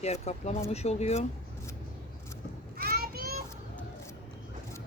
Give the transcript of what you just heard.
Yer kaplamamış oluyor.